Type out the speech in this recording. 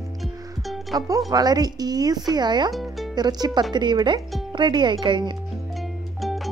അപ്പോൾ വളരെ ഈസിയായ ഇറച്ചി പത്തിരി ഇവിടെ റെഡിയായി കഴിഞ്ഞു.